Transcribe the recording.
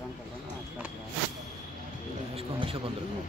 इसको हमेशा बंद रखना।